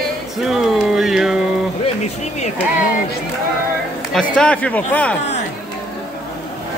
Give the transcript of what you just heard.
To you. Реми, сними этот наушник. Оставь его, па.